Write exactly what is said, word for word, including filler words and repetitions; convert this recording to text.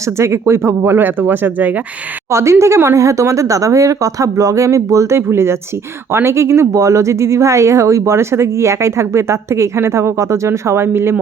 বসার জায়গা কই পাবো বলো, এত বসার জায়গা। কদিন থেকে মনে হয় তোমাদের দাদাভাইয়ের কথা ব্লগে আমি বলতেই ভুলে যাচ্ছি। অনেকেই কিন্তু বলো যে দিদিভাই ওই বরের সাথে গিয়ে একাই থাকবে, তার থেকে এখানে থাকো কতজন সবাই মিলে।